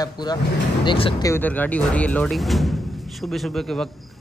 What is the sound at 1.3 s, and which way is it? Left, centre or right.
Speech, centre.